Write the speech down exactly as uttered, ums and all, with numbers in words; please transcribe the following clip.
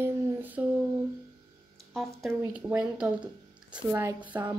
And so after we went to, to like some.